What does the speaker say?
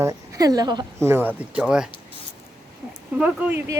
No, a te cawˬ ve.